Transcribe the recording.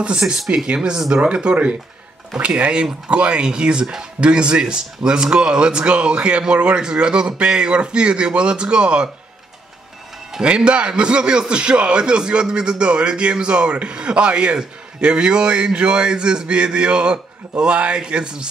To say speak him, this is derogatory. Okay, I am going, he's doing this. Let's go, let's go. We have more work to do. I don't pay or feed you, but let's go. I'm done. There's nothing else to show. What else you want me to do? The game's over. Oh, yes. If you enjoyed this video, like and subscribe.